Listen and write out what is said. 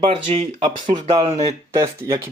Bardziej absurdalny test, jaki